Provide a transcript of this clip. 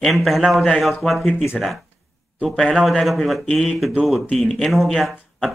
M पहला हो जाएगा, उसके बाद फिर तीसरा, तो पहला हो जाएगा, फिर 1 2 3 एन हो गया। अब।